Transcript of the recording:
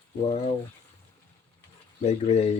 Wow. May gray.